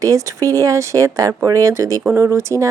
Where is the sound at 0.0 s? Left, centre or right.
Right.